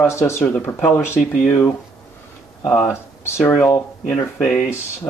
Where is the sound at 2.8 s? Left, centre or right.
Left.